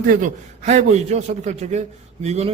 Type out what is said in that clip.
상태에도 하얘 보이죠? Cervical 쪽에. 근데 이거는.